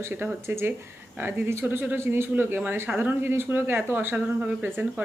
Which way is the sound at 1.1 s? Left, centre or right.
Right.